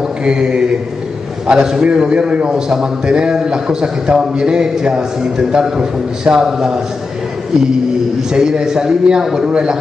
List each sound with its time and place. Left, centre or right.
0.2 s a man's voice: centre
8.3 s a man's voice: centre